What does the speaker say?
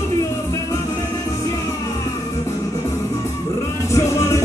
Junior de la Tenencia. Rancho.